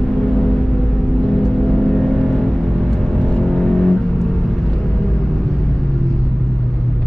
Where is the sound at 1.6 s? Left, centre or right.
Centre.